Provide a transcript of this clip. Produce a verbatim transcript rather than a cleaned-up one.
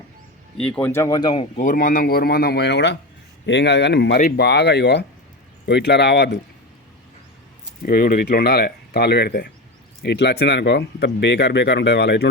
ఈ కొంచెం కొంచెం గోరుమందం గోరుమందం పోయినా కూడా ఏం కాదు, కానీ మరీ బాగా ఇగో ఇగో ఇట్లా రావద్దు. ఇగో చూడు, ఇట్లా ఉండాలి తాళ్ళు పెడితే. ఇట్లా వచ్చిందనుకో ఇంత బేకార్ బేకార్ ఉంటుంది వాళ్ళ ఇట్లా.